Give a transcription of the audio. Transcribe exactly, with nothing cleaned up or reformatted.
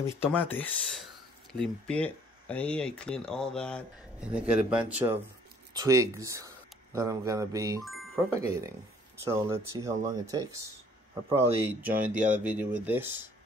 Mis tomates, limpié ahí, I cleaned all that, and I got a bunch of twigs that I'm gonna be propagating. So let's see how long it takes. I'll probably join the other video with this.